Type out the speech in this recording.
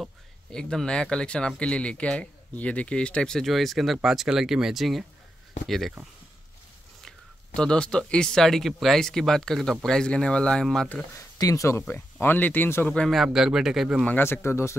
एकदम नया कलेक्शन आपके लिए लेके आए। ये देखिए इस टाइप से जो है इसके अंदर 5 कलर की मैचिंग है। ये देखो। तो दोस्तों इस साड़ी की प्राइस की बात करें तो प्राइस रहने वाला है मात्र 300 रुपये। ओनली 300 रुपये में आप घर बैठे कहीं पे मंगा सकते हो दोस्तों।